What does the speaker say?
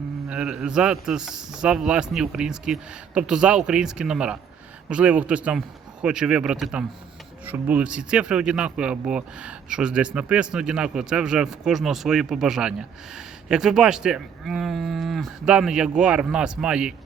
За власні українські, тобто за українські номера. Можливо, хтось там хоче вибрати там, щоб були всі цифри однакові, або щось десь написано однаково, це вже в кожного своє побажання. Як ви бачите, даний Ягуар в нас має.